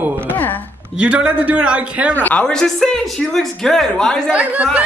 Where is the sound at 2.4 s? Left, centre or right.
Centre.